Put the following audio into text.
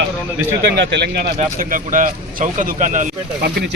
విస్తృతంగా తెలంగాణ వ్యాప్తంగా కూడా చౌక దుకాణాలు పంపిణీ.